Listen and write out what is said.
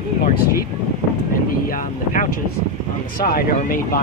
Parts Jeep, and the pouches on the side are made by